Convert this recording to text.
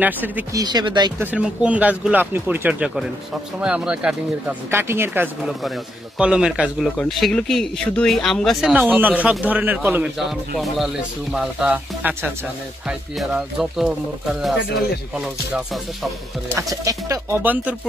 নার্সারিতে কি হিসেবে দায়িত্ব আছেন এবং কোন গাছগুলো আপনি পরিচর্যা করেন? সবসময় আমরা কাটিং এর কাজ, কাটিং এর কাজগুলো করেন, কলমের কাজগুলো করেন। সেগুলো কি শুধু এই আম গাছের না অন্য সব ধরনের কলমের? জাম, কমলা, লিচু, মালটা, আচ্ছা আচ্ছা, মানে থাই পেয়ারা, যত প্রকারের আছে ফলজ গাছ আছে সব প্রকারের। আচ্ছা, একটা অবান্তর।